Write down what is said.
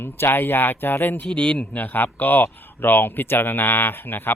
ใจอยากจะเล่นที่ดินนะครับ ก็ลองพิจารณานะครับ